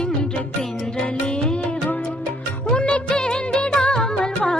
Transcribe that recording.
தென்றலே, உன்னை சேர்ந்திடாமல்.